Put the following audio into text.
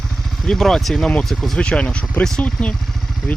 Вібрації на моцику, звичайно, що присутні. Від